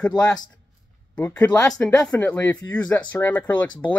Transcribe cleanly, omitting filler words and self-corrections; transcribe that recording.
Could last indefinitely if you use that Ceramicrylics